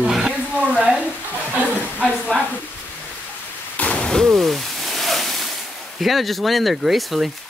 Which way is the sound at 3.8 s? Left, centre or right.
Left.